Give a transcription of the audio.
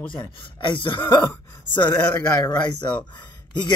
What's happening? Hey, so the other guy, right? So he